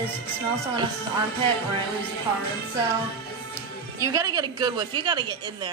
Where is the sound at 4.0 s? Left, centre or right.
Centre.